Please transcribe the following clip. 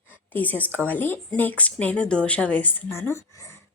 తీసేసుకోవాలి. నెక్స్ట్ నేను దోశ వేస్తున్నాను.